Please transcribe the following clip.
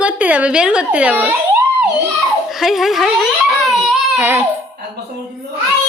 করতে যাবে, বের করতে যাবো। High high high high. হ্যাঁ।